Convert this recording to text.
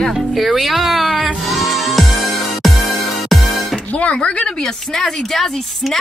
Here we are. Lauren, we're gonna be a snazzy dazzy.